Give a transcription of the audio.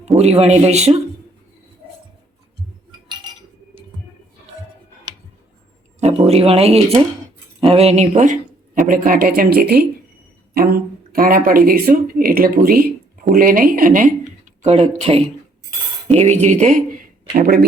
પૂરી વણી લઈશું. આ પૂરી વણાઈ ગઈ છે. હવે એની પર આપણે કાંટા ચમચીથી આમ કાણા પાડી દઈશું, એટલે પૂરી ફૂલે નહીં અને કડક થાય. એવી જ રીતે આપણે.